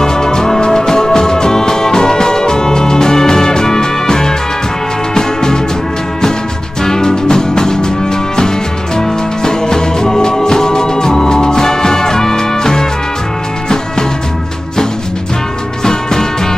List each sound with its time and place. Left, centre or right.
0.0 s music: left
6.8 s music: left
15.8 s music: left